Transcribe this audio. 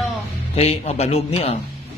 Kay mabanog ni ah.